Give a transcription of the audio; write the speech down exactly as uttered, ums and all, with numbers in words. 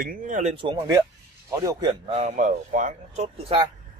Kính lên xuống bằng điện, có điều khiển mở khóa chốt từ xa.